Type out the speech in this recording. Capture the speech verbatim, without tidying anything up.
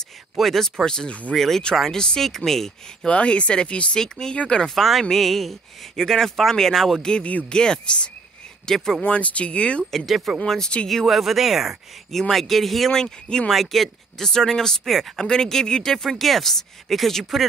Boy, this person's really trying to seek me. Well, he said, if you seek me, you're gonna find me. You're gonna find me, and I will give you gifts. Different ones to you and different ones to you over there. You might get healing. You might get discerning of spirit. I'm gonna give you different gifts because you put it